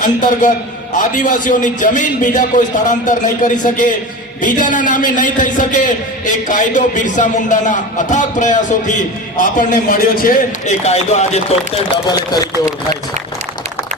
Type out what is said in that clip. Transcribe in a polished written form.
અંતર્ગત આદિવાસીઓની જમીન બીજા કોઈ સ્થળાંતર નહીં કરી શકે, બીજાના નામે નહીં થઈ શકે. એ કાયદો બિરસા મુંડાના અથાગ પ્રયાસોથી આપણને મળ્યો છે. એ કાયદો આજે 73AA તરીકે ઓળખાય છે.